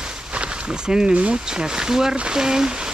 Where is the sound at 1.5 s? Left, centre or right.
Right.